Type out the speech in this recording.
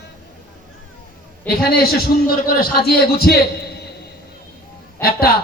এখানে এসে সুন্দর করে সাজিয়ে গুছিয়ে একটা।